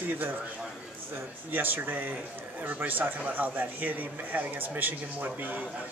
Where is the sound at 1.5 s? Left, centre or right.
Right.